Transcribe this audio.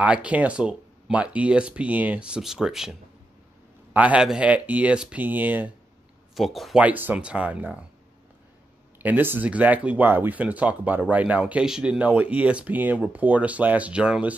I canceled my ESPN subscription. I haven't had ESPN for quite some time now. And this is exactly why we finna talk about it right now. In case you didn't know, an ESPN reporter slash journalist